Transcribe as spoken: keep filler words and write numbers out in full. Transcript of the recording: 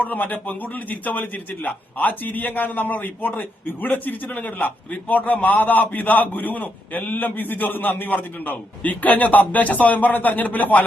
മറ്റേ പെൺകുട്ടികൾ ചിരിച്ച പോലെ ചിരിച്ചിട്ടില്ല. ആ ചിരിയെങ്ങാനും നമ്മളെ റിപ്പോർട്ടർ ഇവിടെ ചിരിച്ചിട്ടുണ്ടെങ്കിൽ കേട്ടില്ല. റിപ്പോർട്ടറെ മാതാ പിതാ ഗുരുവിനും എല്ലാം പി സി ജോർജ് നന്ദി പറഞ്ഞിട്ടുണ്ടാവും. ഇക്കഴിഞ്ഞ തദ്ദേശ സ്വയംഭരണ തെരഞ്ഞെടുപ്പിലെ ഫലം.